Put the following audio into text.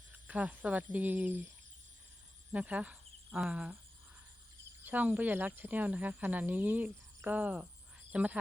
ค่ะ สวัสดี นะคะ ช่องผู้ใหญ่รัก Channel นะคะขณะนี้ก็จะมาถ่าย